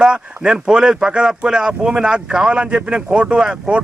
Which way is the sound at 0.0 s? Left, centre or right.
Centre.